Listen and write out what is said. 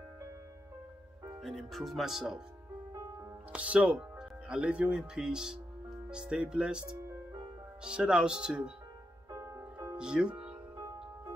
and improve myself. So I leave you in peace. Stay blessed. Shout outs to you.